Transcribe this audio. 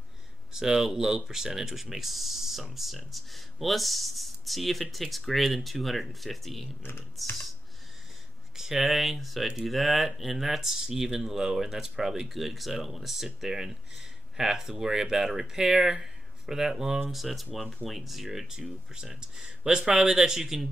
So low percentage, which makes some sense. Well, let's see if it takes greater than 250 minutes. Okay, so I do that, and that's even lower, and that's probably good because I don't want to sit there and have to worry about a repair for that long, so that's 1.02%. Well, it's probably that you can